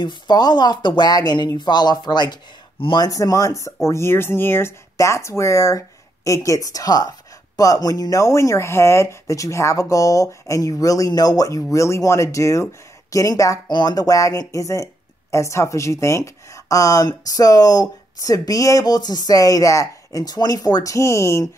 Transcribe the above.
You fall off the wagon and you fall off for like months and months or years and years, that's where it gets tough. But when you know in your head that you have a goal and you really know what you really want to do, getting back on the wagon isn't as tough as you think. So to be able to say that in 2014,